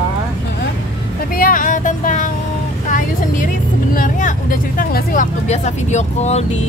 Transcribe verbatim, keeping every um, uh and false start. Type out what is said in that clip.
Heeh. Tapi ya eh, tentang Kak Ayu sendiri sebenarnya udah cerita nggak sih waktu biasa video call di